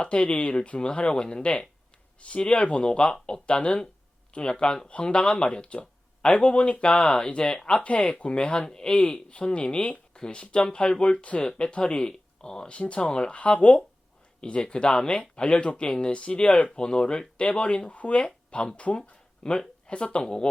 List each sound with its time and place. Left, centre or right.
0.0 s speech: left
12.7 s speech: left
16.1 s speech: left